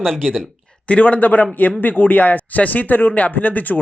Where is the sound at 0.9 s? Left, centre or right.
Left.